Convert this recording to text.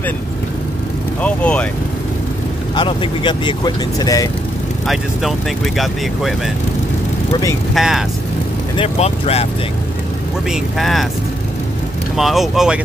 Oh boy. I don't think we got the equipment today. I just don't think we got the equipment. We're being passed, and they're bump drafting. We're being passed. Come on. Oh, I got